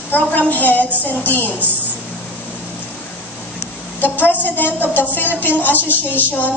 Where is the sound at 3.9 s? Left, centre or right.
Left.